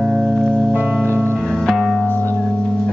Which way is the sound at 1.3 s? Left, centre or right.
Centre.